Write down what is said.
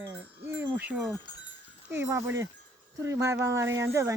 İyiymişim. İyiyim ha böyle. Durayım hayvanların yanında da.